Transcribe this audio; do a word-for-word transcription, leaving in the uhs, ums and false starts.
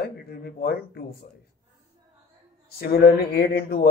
It will be zero point two five. Similarly, eight into one.